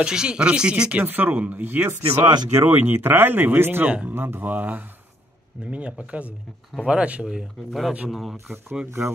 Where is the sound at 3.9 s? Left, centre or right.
Right.